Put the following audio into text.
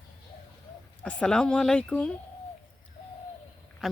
আসসালামু আলাইকুম।